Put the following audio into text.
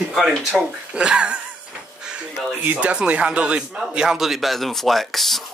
I can't even talk. You definitely handled it. You handled it better than Flex.